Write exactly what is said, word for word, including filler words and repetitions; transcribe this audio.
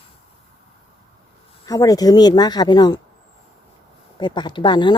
เฮาบ่ได้ถือมีดมาค่ะพี่น้อง ไปปาดอยู่บ้านเฮาเนาะ